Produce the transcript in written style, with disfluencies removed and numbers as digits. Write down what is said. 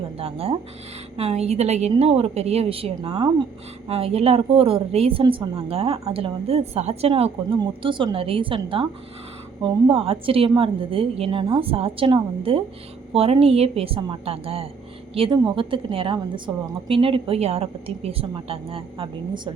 வந்தாங்க. இதில் என்ன ஒரு பெரிய விஷயம்னா, எல்லாருக்கும் ஒரு ஒரு ரீசன் சொன்னாங்க. அதில் வந்து சாச்சனாவுக்கு வந்து முத்து சொன்ன ரீசன் தான் ரொம்ப ஆச்சரியமாக இருந்தது. என்னென்னா, சாச்சனா வந்து புரணியே பேச மாட்டாங்க, எது முகத்துக்கு நேராக வந்து சொல்லுவாங்க, பின்னாடி போய் யாரை பற்றியும் பேச மாட்டாங்க அப்படின்னு.